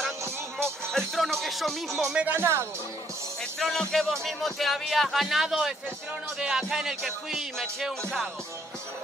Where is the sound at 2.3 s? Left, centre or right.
Right.